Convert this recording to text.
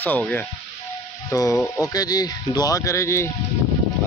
हो गया। तो ओके जी, दुआ करें जी।